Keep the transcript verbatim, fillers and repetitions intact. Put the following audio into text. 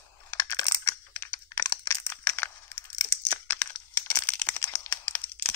(no speech)